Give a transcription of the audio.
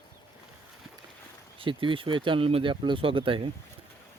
शेती विश्व या चॅनलमध्ये आपलं स्वागत आहे.